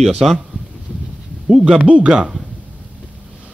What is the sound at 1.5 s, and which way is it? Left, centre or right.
Speech, centre.